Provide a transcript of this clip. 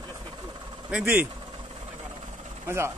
Ning ndi? Masa?